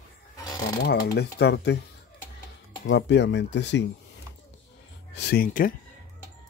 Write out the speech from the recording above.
Vamos a darle start rápidamente sin ¿qué?